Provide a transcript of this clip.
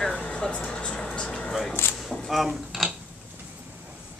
Clubs in the district. Right.